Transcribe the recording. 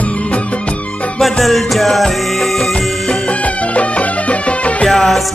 बदल जाए। प्यास।